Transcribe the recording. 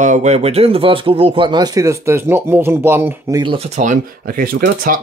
Where we're doing the vertical rule quite nicely. There's not more than one needle at a time. Okay, so we're going to tuck.